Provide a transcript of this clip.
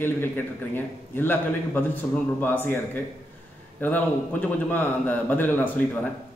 கேள்விகள் கேட்டிருக்கிறீங்க. எல்லா கேள்விக்கும் பதில் சொல்லணும்னு ரொம்ப ஆசையாக இருக்குது. இருந்தாலும் கொஞ்சம் கொஞ்சமாக அந்த பதில்கள் நான் சொல்லிட்டு வரேன்.